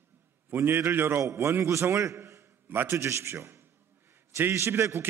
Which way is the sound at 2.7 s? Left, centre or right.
Right.